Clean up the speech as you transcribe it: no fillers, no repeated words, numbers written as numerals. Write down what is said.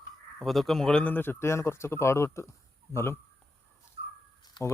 അപ്പോൾ ഇതൊക്കെ മുകളിൽ നിന്ന് ഷിഫ്റ്റ് ചെയ്യാൻ കുറച്ചൊക്കെ പാടുപെട്ട്, എന്നാലും.